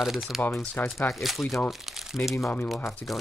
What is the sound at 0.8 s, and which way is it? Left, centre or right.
Speech, left.